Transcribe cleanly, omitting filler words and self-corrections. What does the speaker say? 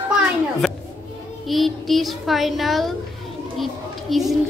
Final. It is final. It isn't.